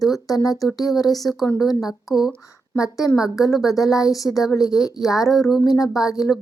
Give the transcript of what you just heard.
ತನ್ನ ತುಟಿ ಒರೆಸಿಕೊಂಡು ನಕ್ಕು ಮತ್ತೆ ಮಗ್ಗುಲು ಬದಲಾಯಿಸಿದವಳಿಗೆ ಯಾರೋ ರೂಮಿನ ಬಾಗಿಲು.